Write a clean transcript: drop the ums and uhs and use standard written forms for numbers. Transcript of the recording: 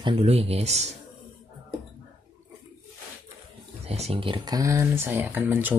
Dulu ya guys. Saya singkirkan, saya akan mencoba.